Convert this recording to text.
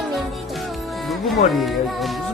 누구 머리예요? 이거 무슨?